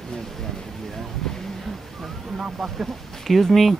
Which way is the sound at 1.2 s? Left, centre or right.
Centre.